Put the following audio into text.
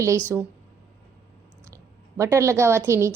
લઈશું. બટર લગાવવાથી નીચે.